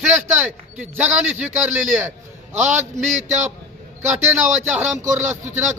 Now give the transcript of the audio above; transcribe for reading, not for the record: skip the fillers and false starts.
श्रेष्ठ आहे की जगाने स्वीकारलेली आहे. आज मी त्या काटे नावाच्या हरामखोरला सूचना.